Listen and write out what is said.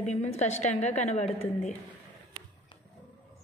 స్పష్టంగా కనబడుతుంది.